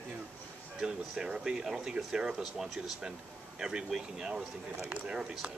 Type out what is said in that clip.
Dealing with therapy, I don't think your therapist wants you to spend every waking hour thinking about your therapy session.